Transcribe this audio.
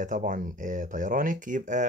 طبعا طيرانك، يبقى.